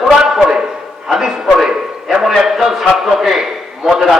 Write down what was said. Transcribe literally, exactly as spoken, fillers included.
কোরআন পড়ে, হাদিস পড়ে, এমন একজন ছাত্রকে মদের।